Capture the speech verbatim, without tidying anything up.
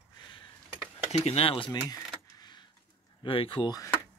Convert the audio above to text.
Taking that with me. Very cool.